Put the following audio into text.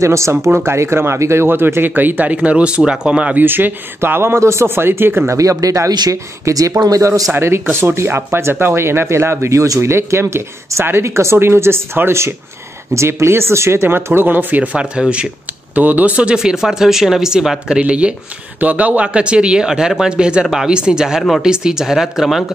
તેનો સંપૂર્ણ કાર્યક્રમ આવી ગયો હતો, એટલે કે કઈ તારીખના રોજ શું રાખવામાં આવ્યું છે. તો આવામાં દોસ્તો, ફરીથી એક નવી અપડેટ આવી છે કે જે પણ ઉમેદવારો શારીરિક કસોટી આપવા જતા હોય એના પહેલાં વિડીયો જોઈ લે, કેમ કે શારીરિક કસોટીનું જે સ્થળ છે, જે પ્લેસ છે, તેમાં થોડો ઘણો ફેરફાર થયો છે. તો દોસ્તો, જે ફેરફાર થયો છે એના વિશે વાત કરી લઈએ તો અગાઉ આ કચેરીએ 18/5/2022ની જાહેર નોટિસથી જાહેરાત ક્રમાંક